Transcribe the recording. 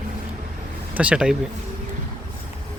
तशा टाईप आहे.